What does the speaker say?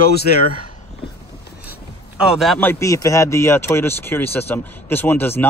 Goes there. Oh, that might be if it had the Toyota security system. This one does not.